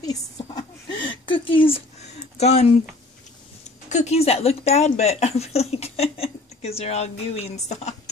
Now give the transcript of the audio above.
Soft. Cookies gone. Cookies that look bad but are really good because they're all gooey and soft.